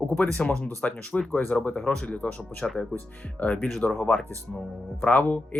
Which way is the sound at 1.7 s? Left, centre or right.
Centre.